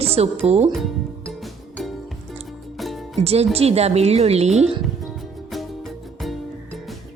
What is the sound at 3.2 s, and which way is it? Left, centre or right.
Speech, right.